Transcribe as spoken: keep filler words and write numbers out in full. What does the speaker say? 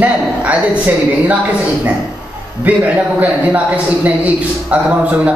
اثنان عدد سالب يعني ناقص اثنان، بمعنى كون كان عندي ناقص اثنان x أكبر مساوي.